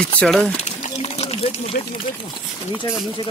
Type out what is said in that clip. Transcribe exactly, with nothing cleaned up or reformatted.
कीचड़। नीचे का नीचे का।